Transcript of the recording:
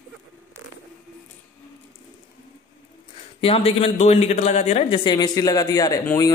यहाँ देखिए मैंने दो इंडिकेटर लगा दिया, राइट, जैसे MACD लगा दिया, मूविंग।